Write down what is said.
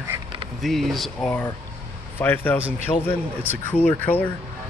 These are 5,000 Kelvin. It's a cooler color.